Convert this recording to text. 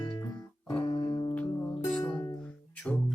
Ah yurdu olsam çok.